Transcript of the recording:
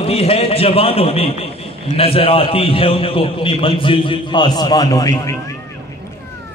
है जवानों में, नजर आती है उनको अपनी मंजिल आसमानों में।